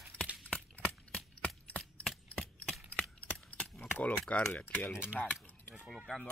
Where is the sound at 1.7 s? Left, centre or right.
Left.